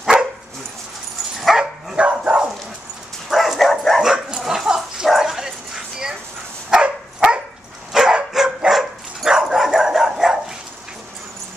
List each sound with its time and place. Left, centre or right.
0.0 s dog: centre
1.5 s dog: centre
2.0 s dog: right
3.3 s bow-wow: centre
3.5 s dog: centre
4.0 s bow-wow: centre
4.5 s dog: centre
6.7 s dog: centre